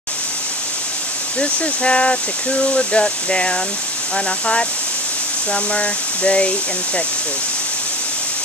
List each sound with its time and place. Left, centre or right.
1.4 s speech: left
5.5 s speech: left